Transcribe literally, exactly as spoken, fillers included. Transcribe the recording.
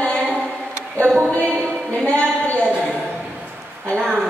Epuki nimeak tiene. Alang.